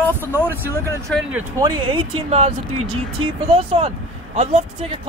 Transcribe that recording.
Also notice you're looking to trade in your 2018 Mazda 3 GT for this one. I'd love to take a